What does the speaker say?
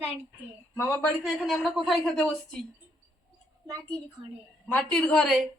বাড়িতে। মামার বাড়িতে। এখানে আমরা কোথায় খেতে বসছি? মাটির ঘরে। মাটির ঘরে।